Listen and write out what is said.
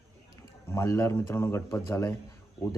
मल्हार मित्रांनो गटपात झाला आहे. उद्या.